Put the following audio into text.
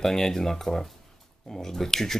Они одинаковые. Может быть, чуть-чуть.